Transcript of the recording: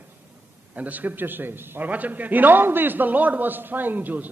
And the scripture says, और वचन कहता है, in all this the Lord was trying Joseph.